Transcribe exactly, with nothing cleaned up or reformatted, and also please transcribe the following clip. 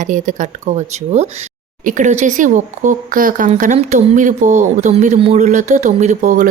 అయితే కట్టుకోవచ్చు. ఇక్కడ వచ్చేసి ఒక్కొక్క కంకణం తొమ్మిది పో తొమ్మిది మూడులతో తొమ్మిది పోగులు.